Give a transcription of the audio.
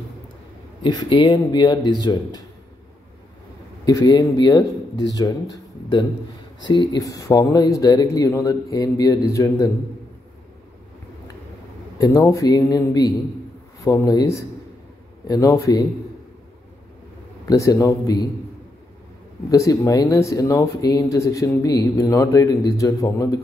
If A and B are disjoint, if A and B are disjoint, then see, if formula is directly, you know that A and B are disjoint, then n of A union B formula is n of A plus n of B, because if minus n of A intersection B will not write in disjoint formula.